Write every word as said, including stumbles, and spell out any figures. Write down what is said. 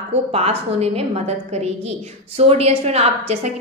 आपको पास होने में मदद करेगी। So dear student, आप जैसा कि